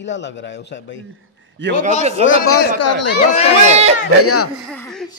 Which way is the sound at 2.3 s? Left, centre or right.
Left.